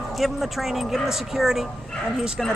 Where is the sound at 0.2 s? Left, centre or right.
Centre.